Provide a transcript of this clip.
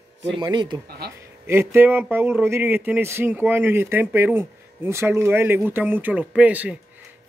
Tu hermanito. Ajá. Esteban Paul Rodríguez tiene 5 años y está en Perú. Un saludo a él, le gustan mucho los peces.